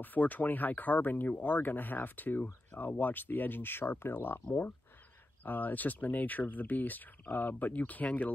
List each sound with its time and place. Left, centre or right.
0.0 s speech: left
5.4 s speech: left